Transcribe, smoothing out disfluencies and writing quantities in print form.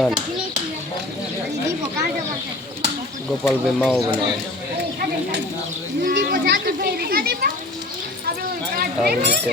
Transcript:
ગોપાલભાઈ માવો બનાવે. આવી રીતે.